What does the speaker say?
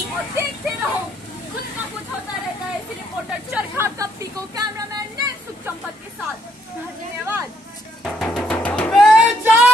और देखते रहो, कुछ ना कुछ होता रहता है। इस रिपोर्टर चरखा कप्पी को कैमरामैन नैन सुख चंपत के साथ। धन्यवाद।